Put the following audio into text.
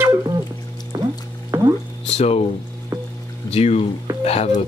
So, do you have a